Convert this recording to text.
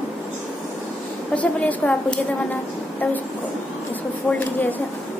सबसे पहले इसको आपको ये दबाना, तब इसको फोल्ड कीजिए ऐसे।